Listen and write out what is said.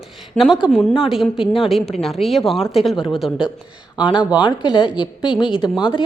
நமக்கு முன்னாடியும் பின்னாடியும் இப்படி நிறைய வார்த்தைகள் வருவதுண்டு. ஆனால் வாழ்க்கையில் எப்பயுமே இது மாதிரி.